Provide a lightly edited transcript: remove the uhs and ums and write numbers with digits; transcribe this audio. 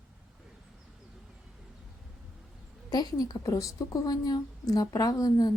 Техніка простукування направлена.